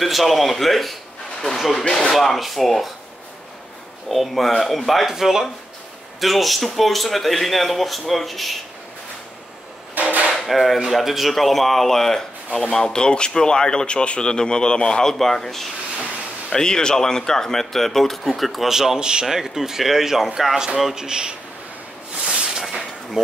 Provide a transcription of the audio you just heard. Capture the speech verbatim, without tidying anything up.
Dit is allemaal nog leeg. Er komen zo de winkeldames voor om, uh, om het bij te vullen. Dit is onze stoepposter met Eline en de worstenbroodjes. En ja, dit is ook allemaal, uh, allemaal droog spullen eigenlijk, zoals we dat noemen, wat allemaal houdbaar is. En hier is al een kar met uh, boterkoeken, croissants, hè, getoet gerezen, allemaal kaasbroodjes.